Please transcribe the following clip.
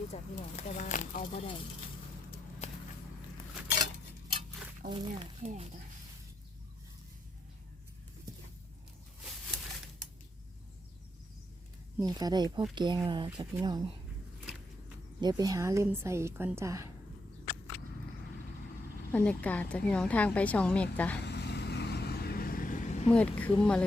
จ้ะพี่น้องแต่ว่าเอาบ่ได้ เอาหยากแห้งจ้ะ นี่ก็ได้พ่อแกงแล้วล่ะจ้ะพี่น้อง เดี๋ยวไปหาเล่มใส่อีกก่อนจ้ะ บรรยากาศจ้ะพี่น้องทางไปช่องเมฆจ้ะ มืดครึ้มมาเลย